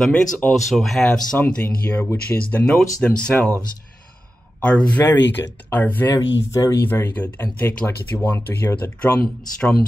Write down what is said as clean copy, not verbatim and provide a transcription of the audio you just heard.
The mids also have something here, which is the notes themselves are very good, are very, very, very good and thick. Like if you want to hear the drum strum.